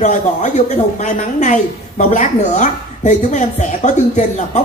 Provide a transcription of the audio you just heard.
Rồi bỏ vô cái thùng may mắn này. Một lát nữa thì chúng em sẽ có chương trình là bốc.